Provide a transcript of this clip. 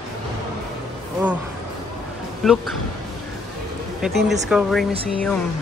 Oh, look. Ito yung Discovery Museum.